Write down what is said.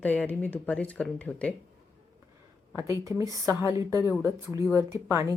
तयारी मी दुपारीच करून ठेवते. आता इथे मी 6 लिटर एवढं चुलीवरती पाणी.